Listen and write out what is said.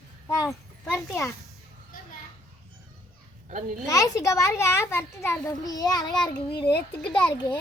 பருத்தியா? Guys, இங்க பாருங்க, பருத்திட்டார் தம்பி. அழகா இருக்கு வீடு, திக்கிட்டா இருக்கு.